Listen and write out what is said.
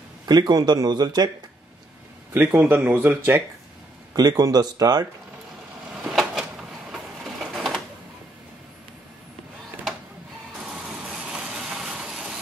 Click on the nozzle check. Click on the nozzle check. Click on the start.